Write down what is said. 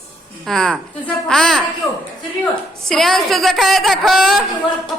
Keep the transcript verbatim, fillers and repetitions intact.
हा. तुझं हा. श्रेयांश, तुझं काय दाखव. वर.